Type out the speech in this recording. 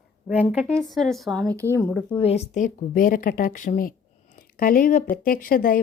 వెంకటేశ్వర స్వామికి ముడుపు వేస్తే కుబేర కటాక్షమే. కలియుగ ప్రత్యక్ష దైవం.